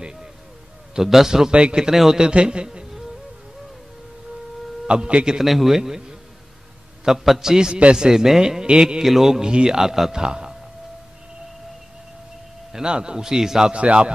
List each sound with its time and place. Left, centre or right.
1.0 s a man's voice: centre
1.5 s a man's voice: right
1.9 s a man's voice: centre
4.8 s a man's voice: right
5.4 s a man's voice: centre
5.8 s a man's voice: centre
8.8 s a man's voice: centre
9.4 s a man's voice: right
12.7 s a man's voice: centre
13.7 s a man's voice: right